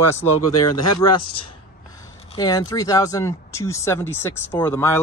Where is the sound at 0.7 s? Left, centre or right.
Left.